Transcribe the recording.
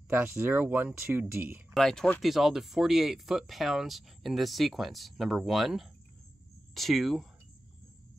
012D. And I torqued these all to 48 foot-pounds in this sequence. Number 1, 2,